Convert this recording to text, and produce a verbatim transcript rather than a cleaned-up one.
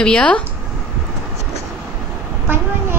பண்ணுவேன்.